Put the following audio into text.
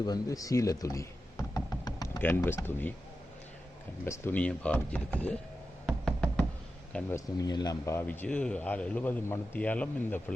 வந்து சீலை துணி, கேன்வஸ் துணி, கேன்வஸ் துணியை பாவிச்சிருக்குது. கேன்வஸ் துணியெல்லாம் பாவிச்சு 70 மணித்தியாலம் இந்த.